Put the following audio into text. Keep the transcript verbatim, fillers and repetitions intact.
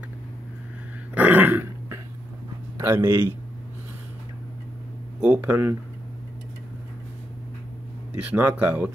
I may open this knockout.